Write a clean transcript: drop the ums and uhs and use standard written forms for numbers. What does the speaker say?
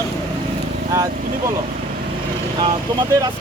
তুমি বলো, তোমাদের।